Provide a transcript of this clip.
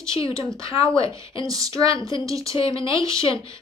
And power and strength and determination.